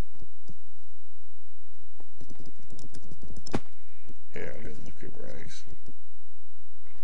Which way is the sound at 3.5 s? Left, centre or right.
Centre.